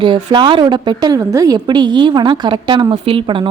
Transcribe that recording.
ஃப்ளாரோட petal வந்து எப்படி ஈவனாக கரெக்டாக நம்ம ஃபில் பண்ணணும்.